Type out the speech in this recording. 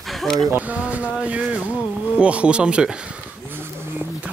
哇！好深雪。